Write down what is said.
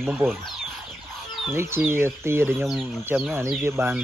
បងប្អូននេះជាទាដែលខ្ញុំចិញ្ចឹមហ្នឹងអានេះវាបាន។